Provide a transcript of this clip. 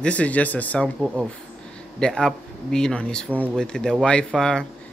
This is just a sample of the app being on his phone with the Wi-Fi.